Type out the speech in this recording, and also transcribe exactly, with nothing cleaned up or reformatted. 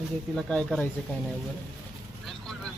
म्हणजे तिला काय करायचं काय नाही वगैरे.